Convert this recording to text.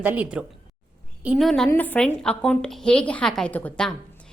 ಇದ್ದರು. ಇನ್ನು ನನ್ನ ಫ್ರೆಂಡ್ ಅಕೌಂಟ್ ಹೇಗೆ ಹ್ಯಾಕ್ ಆಯಿತು ಗೊತ್ತಾ?